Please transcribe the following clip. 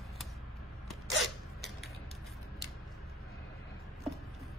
(no speech)